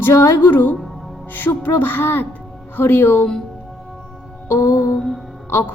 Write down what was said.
জয়গুরু, সুপ্রভাত, হরি ওম। ওম।